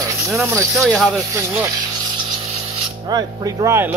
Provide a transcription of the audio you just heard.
And then I'm going to show you how this thing looks. All right, pretty dry.